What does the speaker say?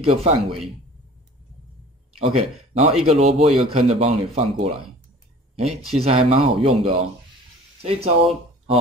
个范围，OK，然后一个萝卜一个坑的帮你放过来，哎，其实还蛮好用的哦，这一招。